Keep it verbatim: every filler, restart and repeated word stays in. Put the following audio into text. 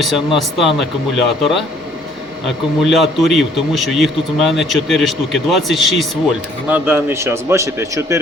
На стан акумулятора. Акумуляторів, тому що їх тут у мене чотири штуки, двадцять шість вольт на даний час. Бачите, чотири.